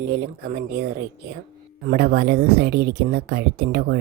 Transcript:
ഇല്ലെങ്കിലും കമൻറ്റ് ചെയ്ത് അറിയിക്കുക. നമ്മുടെ വലത് സൈഡിൽ ഇരിക്കുന്ന കഴുത്തിന്റെ.